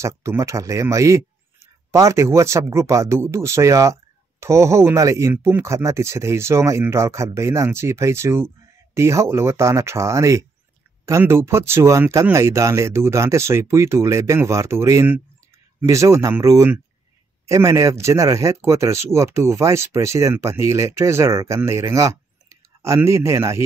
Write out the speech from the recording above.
Sak tum a tha hle mai. Party WhatsApp group ah duh duh sawi a, thaw ho na leh inpum khatna ti chhe thei zawnga inral khat beihna ang chi phei chu tih hauh lo atana tha a ni. Kan duh phawt chuan kan ngaihdan leh duhdan te sawipui tur leh bengvar turin Mizo hnam run MNF General Headquarters uaptu Vice President pahnih leh Treasurer kan nei reng a, anni hnenah hian.